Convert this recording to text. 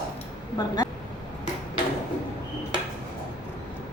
பாருங்க.